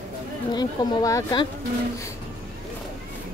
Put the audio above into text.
Miren cómo va acá.